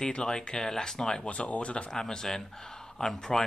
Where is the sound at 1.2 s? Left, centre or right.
Left.